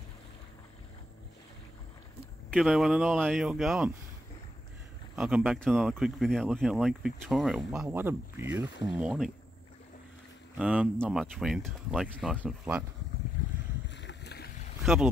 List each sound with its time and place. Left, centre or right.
2.5 s speech: centre
5.1 s speech: centre
10.6 s speech: centre
13.8 s boat: left
14.8 s boat: centre